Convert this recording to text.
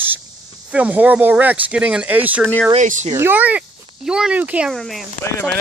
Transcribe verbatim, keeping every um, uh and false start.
Film Horrible Rex getting an ace or near ace here. Your your new cameraman. Wait a minute.